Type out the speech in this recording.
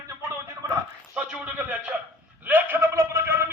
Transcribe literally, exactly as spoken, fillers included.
మూడవ దినమున సజీవుడుగా లేచాడు. లేఖనముల ప్రకారం.